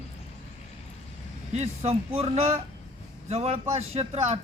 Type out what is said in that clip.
ही संपूर्ण जवळपास क्षेत्र.